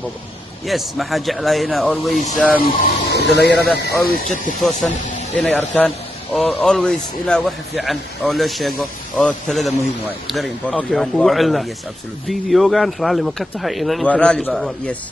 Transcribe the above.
Yes, maxaa jeclahay inaa always dhalinyarada always jidka toosan inay arkaan oo always inaa wax fiican oo loo sheego oo talada muhiim waaye, very important. Okay, waan kugu celinaa. Yes, absolutely. Videogan raalli ma ka tahay inaan internet Waa raali ba, yes.